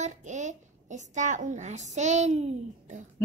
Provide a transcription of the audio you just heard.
Porque está un acento.